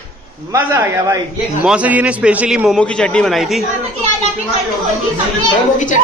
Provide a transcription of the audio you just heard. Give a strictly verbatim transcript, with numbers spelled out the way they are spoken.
मजा आ गया भाई। मौसी जी ने स्पेशली मोमो की चटनी बनाई थी। मोमो की।